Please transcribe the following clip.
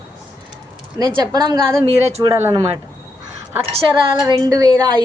నేను చెప్పడం కాదు, మీరే చూడాలన్నమాట. అక్షరాల 2000.